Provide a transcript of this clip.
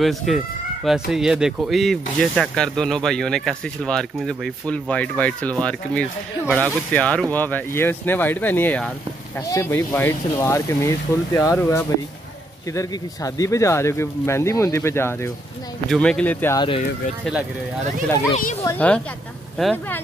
इसके वैसे ये देखो, ये चेक कर दोनों भाइयों ने कैसी शलवार कमीज है भाई, full white white salwar कमीज, बड़ा कुछ तैयार हुआ है। ये इसने वाइट पहनी है यार, ऐसे भाई वाइट शलवार कमीज फुल तैयार हुआ है भाई। किधर की शादी पे जा रहे हो कि मेहंदी मुंदी पे जा रहे हो? जुमे के लिए तैयार हुए हो, अच्छे लग रहे हो यार, अच्छे लग रहे हो। हाँ?